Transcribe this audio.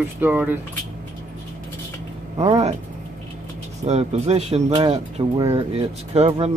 Started. All right, so position that to where it's covering